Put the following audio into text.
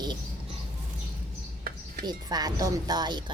อีก ปิดฝาต้มต่ออีกก่อน